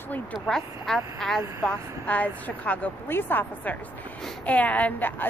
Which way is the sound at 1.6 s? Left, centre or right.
Centre.